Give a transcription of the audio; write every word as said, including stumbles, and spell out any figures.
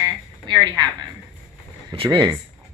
We already have him. What you mean?